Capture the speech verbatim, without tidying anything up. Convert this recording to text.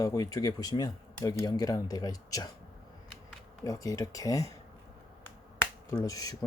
하고 이쪽에 보시면 여기 연결하는 데가 있죠. 여기 이렇게 눌러주시고.